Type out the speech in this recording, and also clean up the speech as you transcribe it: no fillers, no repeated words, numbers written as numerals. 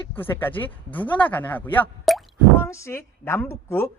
19세까지 누구나 가능하고요. 포항시 남북구